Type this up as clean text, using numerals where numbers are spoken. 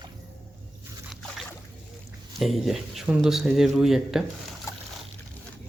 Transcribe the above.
এই যে সুন্দর সাইজের রুই একটা।